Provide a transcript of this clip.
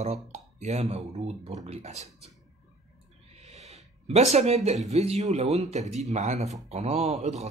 يا مولود برج الأسد. بس قبل ما يبدأ الفيديو، لو انت جديد معانا في القناة اضغط.